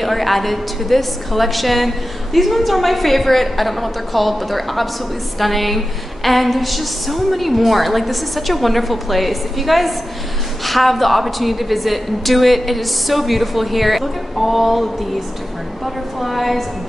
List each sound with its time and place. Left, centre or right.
0.0 s a woman's voice: centre